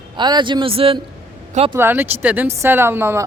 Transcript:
Aracımızın kapılarını kilitledim. Sel almama.